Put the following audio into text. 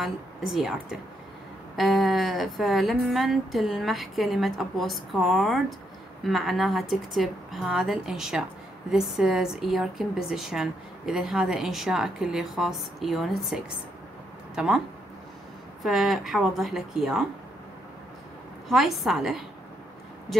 زيارته. فلما تلمح كلمة a postcard معناها تكتب هذا الإنشاء. This is your composition. إذا هذا إنشاءك اللي خاص unit 6، تمام؟ فحوضح لك إياه. Hi صالح.